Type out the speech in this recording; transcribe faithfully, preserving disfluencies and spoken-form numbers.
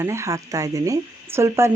ಹಾಕ್ತಾಯಿದ್ದೀನಿ. ಸ್ವಲ್ಪ.